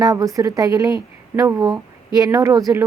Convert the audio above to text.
నా ఉసురు తగిలి నువ్వు ఎన్నో రోజులు.